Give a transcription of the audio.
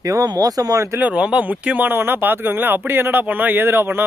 இவன் மோசமானதுல ரொம்ப முக்கியமானவனா பாத்துக்கோங்களேன். அப்படி என்னடா பண்ணா ஏதுடா பண்ணா?